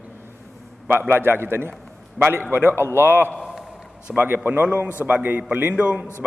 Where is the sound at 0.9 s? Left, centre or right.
Right.